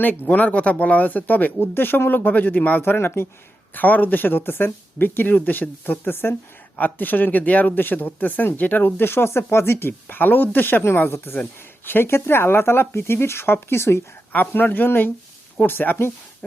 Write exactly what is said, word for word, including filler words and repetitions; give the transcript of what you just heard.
অনেক গোনার কথা বলা হয়েছে। তবে উদ্দেশ্যমূলকভাবে যদি মাছ ধরেন, আপনি খাওয়ার উদ্দেশ্যে ধরতেছেন, বিক্রির উদ্দেশ্যে ধরতেছেন, আত্মীয় স্বজনকে দেওয়ার উদ্দেশ্যে ধরতেছেন, যেটার উদ্দেশ্য হচ্ছে পজিটিভ, ভালো উদ্দেশ্যে আপনি মাছ ধরতেছেন, সেই ক্ষেত্রে আল্লাহ তাআলা পৃথিবীর সব কিছুই আপনার জন্যই করছে। আপনি।